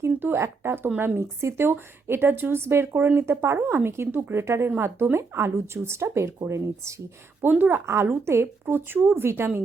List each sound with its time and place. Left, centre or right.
0.0 s speech: right
7.4 s speech: right